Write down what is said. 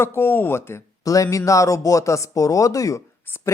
Вибраковувати. Племінна робота з породою.